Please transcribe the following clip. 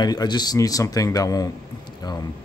I just need something that won't